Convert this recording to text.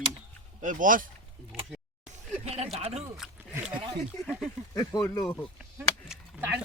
এই বস। দাদু। হলো।